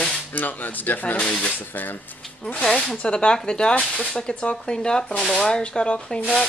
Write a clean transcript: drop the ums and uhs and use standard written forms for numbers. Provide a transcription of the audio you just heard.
No, that's definitely just a fan. Okay, and so the back of the dash looks like it's all cleaned up and all the wires got all cleaned up.